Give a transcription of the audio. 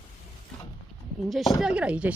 이제 시작이라, 이제.